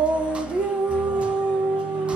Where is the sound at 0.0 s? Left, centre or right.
Right.